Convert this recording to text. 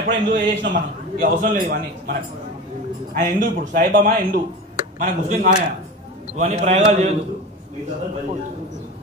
ఎప్పుడు హిందూ చేసినాం మనం, ఇక అవసరం లేదు ఇవన్నీ మనకు. ఆయన హిందూ, ఇప్పుడు సాయిబాబా హిందూ, మనకు ముస్లిం కాదు. ఇవన్నీ ప్రయోగాలు చేయొద్దు.